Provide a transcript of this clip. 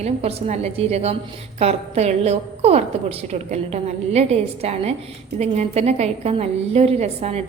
കുറച്ച് നല്ല ജീരകം, കറുത്ത എള്ള് ഒക്കെ വറുത്ത് പൊടിച്ചിട്ട് കൊടുക്കലുണ്ട് കേട്ടോ. നല്ല ടേസ്റ്റാണ്. ഇതിങ്ങനെ തന്നെ കഴിക്കാൻ നല്ലൊരു രസമാണ്.